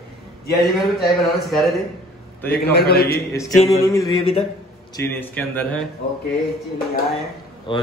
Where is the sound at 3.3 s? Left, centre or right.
Centre.